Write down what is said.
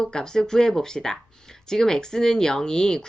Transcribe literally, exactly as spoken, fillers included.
값을 구해 봅시다. 지금 x는 영이